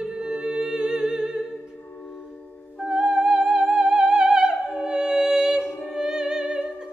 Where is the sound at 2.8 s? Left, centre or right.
Centre.